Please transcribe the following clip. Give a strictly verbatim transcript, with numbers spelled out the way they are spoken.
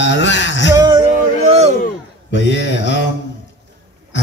But yeah, um.